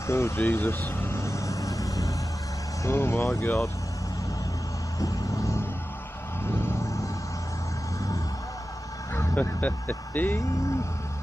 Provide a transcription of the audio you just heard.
Oh Jesus. Oh my God.